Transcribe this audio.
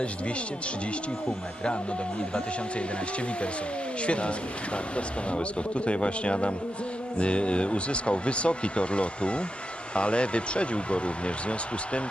230,5 metra, Anno Domini 2011 Vikersund. Świetny skok. Tak, doskonały skok. Tutaj właśnie Adam uzyskał wysoki tor lotu, ale wyprzedził go również. W związku z tym